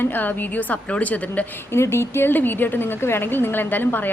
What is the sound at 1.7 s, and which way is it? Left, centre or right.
A woman's voice, left.